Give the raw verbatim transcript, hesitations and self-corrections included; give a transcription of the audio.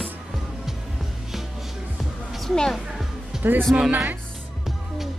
Smell. Does it smell nice? Mm.